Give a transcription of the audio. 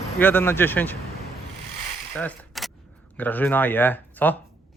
1 na 10. Test. Grażyna je. Co?